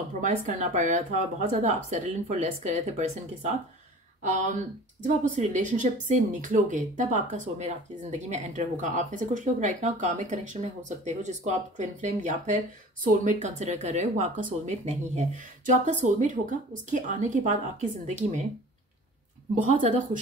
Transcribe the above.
Compromise करना पड़ रहा था, बहुत ज़्यादा आप settle in for less कर रहे थे पर्सन के साथ। जब आप उस रिलेशनशिप से निकलोगे तब आपका सोलमेट आपकी ज़िंदगी में एंटर होगा। आप में से कुछ लोग right now karmic connection में हो सकते हो जिसको आप ट्विन फ्लेम या फिर सोलमेट कंसिडर कर रहे हो, वो आपका सोलमेट नहीं है। जो आपका सोलमेट होगा उसके आने के बाद आपकी ज़िंदगी में बहुत ज़्यादा खुशी।